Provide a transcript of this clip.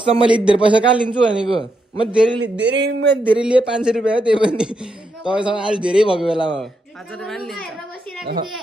मैले यति धेरै पैसा कहाँ लिन्छु भनेको, म धेरै धेरैमा धेरै लिएँ 500 रुपियाँ हो, त्यही पनि तपाईँसँग अहिले धेरै भएको बेलामा। 1000 रुपियाँ।